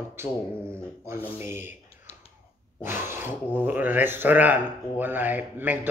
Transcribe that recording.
Čuo u onome, u restoran, u onaj.